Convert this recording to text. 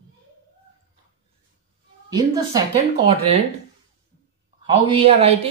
In the second quadrant, how we are writing?